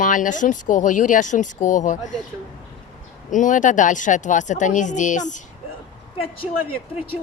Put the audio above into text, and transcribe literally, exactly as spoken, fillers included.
Нормально, Шумського, Юрия Шумського. А де це? Ну, это дальше от вас, это не А може, в них там здесь. П'ять чоловік, три чоловіка.